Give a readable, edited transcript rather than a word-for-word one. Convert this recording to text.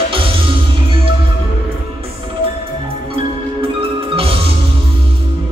(no speech)